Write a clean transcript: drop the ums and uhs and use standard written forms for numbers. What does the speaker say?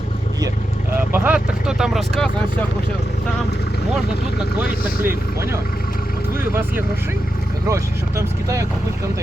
Є. Багато хто там розказує всяку, що там можна тут наклеїти наклейку, поняв? От у вас є гроші, щоб там з Китаю купити контейнер.